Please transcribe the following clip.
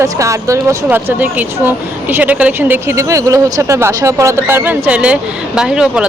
আজকে 8-10 বছর বাচ্চাদের কিছু টি শার্টের কালেকশন দেখিয়ে দিব। এগুলো হচ্ছে আপনার বাসায়ও পরাতে পারবেন, চাইলে বাহিরেও পরাতে।